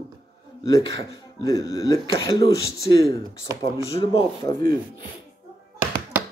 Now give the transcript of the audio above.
Les كحلوش, tu sais, qui sont pas musulmans, t'as vu.